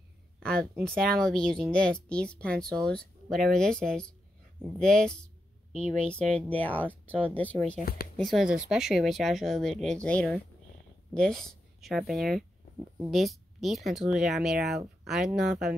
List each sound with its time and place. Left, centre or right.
0.4 s speech: centre
7.8 s speech: left
8.2 s speech: centre